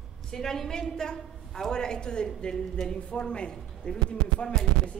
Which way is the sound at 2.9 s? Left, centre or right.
Left.